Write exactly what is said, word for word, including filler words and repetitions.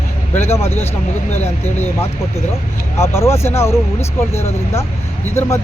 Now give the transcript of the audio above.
ಬೆಳಗಾಂ ಅಧಿವೇಶನ ಮುಗಿದ ಮೇಲೆ ಅಂತೇಳಿ ಮಾತು ಕೊಟ್ಟಿದ್ರು. ಆ ಭರವಸೆನ ಅವರು ಉಳಿಸ್ಕೊಳ್ದೇ ಇರೋದ್ರಿಂದ ಇದ್ರ ಮಧ್ಯೆ.